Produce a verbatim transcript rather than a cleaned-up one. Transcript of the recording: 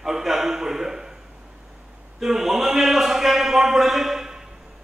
ଆଉ ଟିକେ ଆଗକୁ ପଢିବା। ତେଣୁ ମନୋମିଆଲର ସଂଜ୍ଞା ଆମେ କ'ଣ ପଢିଲେ?